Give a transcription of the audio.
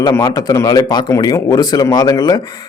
மாற்றத்தை நம்மளாலே பார்க்க முடியும். ஒரு சில மாதங்களில்.